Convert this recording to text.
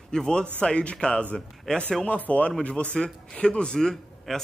E vou sair de casa. Essa é uma forma de você reduzir essa